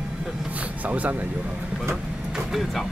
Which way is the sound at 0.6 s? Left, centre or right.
Right.